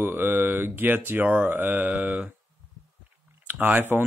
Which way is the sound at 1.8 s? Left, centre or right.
Right.